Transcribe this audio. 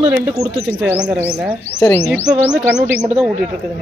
2 கொடுத்துச்சுங்க sir இளங்கறவையில். சரிங்க. இப்போ வந்து கண்ணுட்டிக்கு மட்டும் தான் ஊட்டிட்டு இருக்குதுங்க.